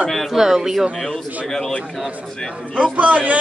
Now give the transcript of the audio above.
Hello, Leo. I gotta like compensate.